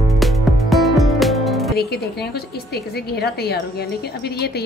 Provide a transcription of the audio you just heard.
देखिए देख रहे हैं कुछ इस तरीके से घेरा तैयार हो गया, लेकिन अभी ये तैयार।